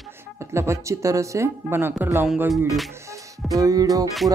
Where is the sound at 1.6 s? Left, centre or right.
Right.